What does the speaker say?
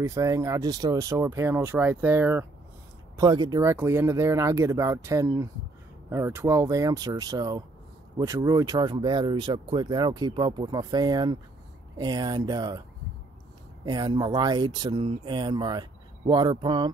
Everything. I'll just throw the solar panels right there, plug it directly into there, and I'll get about 10 or 12 amps or so, which will really charge my batteries up quick. That'll keep up with my fan and my lights and my water pump.